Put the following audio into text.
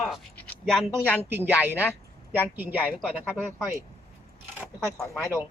ยันต้องยันกิ่งใหญ่นะยันกิ่งใหญ่ไว้ก่อนนะครับค่อยๆค่อยๆถอนไม้ลง